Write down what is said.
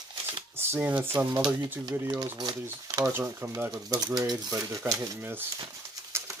Seeing in some other YouTube videos where these cards aren't coming back with the best grades, but they're kind of hit and miss.